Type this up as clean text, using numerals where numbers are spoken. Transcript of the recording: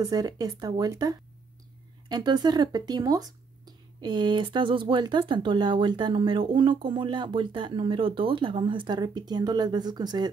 Hacer esta vuelta. Entonces repetimos estas dos vueltas, tanto la vuelta número 1 como la vuelta número 2, las vamos a estar repitiendo las veces que